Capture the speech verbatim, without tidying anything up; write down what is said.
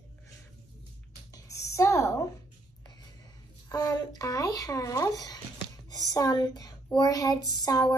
So, um, I have some Warhead Sour.